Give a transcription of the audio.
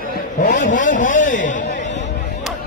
ہوئے ہوئے ہوئے۔